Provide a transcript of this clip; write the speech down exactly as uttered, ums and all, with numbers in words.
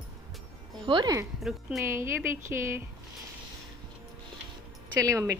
हो रहे हैं, रुकने, ये देखिए। चलिए मम्मी।